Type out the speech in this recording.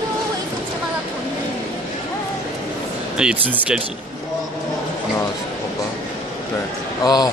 Il est-tu disqualifié? Non, je crois pas. Ouais. Oh.